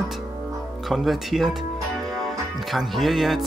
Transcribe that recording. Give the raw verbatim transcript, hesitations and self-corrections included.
Konvertiert und kann hier jetzt